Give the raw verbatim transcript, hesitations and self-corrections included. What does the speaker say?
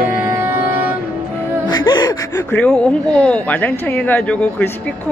그리고 홍보 와장창 해가지고 그 스피커.